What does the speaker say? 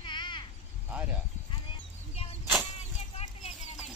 ஆறா?